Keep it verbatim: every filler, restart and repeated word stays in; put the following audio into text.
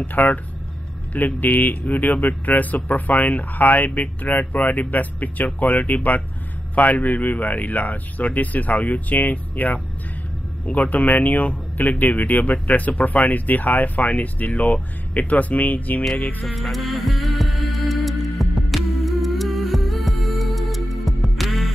Third, click the video bitrate superfine. High bitrate provide the best picture quality, but file will be very large. So this is how you change. Yeah, go to menu, click the video bitrate superfine is the high, fine is the low. It was me, Jimmy Geek. Subscribe.